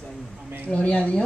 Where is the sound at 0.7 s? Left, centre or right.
Left.